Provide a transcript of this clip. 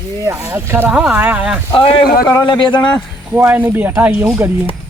એ આયા જ ખરા હો, આયા આયા. અરે, હું કરો લે બે જણા? કોઈ નહીં, બેઠા એવું કરીએ.